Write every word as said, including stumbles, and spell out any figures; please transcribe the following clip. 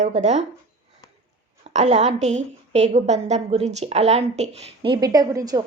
కదా, అలాంటి పేగు బంధం గురించి, అలాంటి నీ బిడ్డ గురించి.